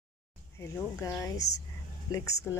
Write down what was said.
Hello guys, flex ko.